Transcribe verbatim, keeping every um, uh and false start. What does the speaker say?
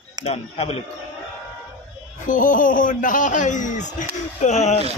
Done. Have a look. Oh, nice.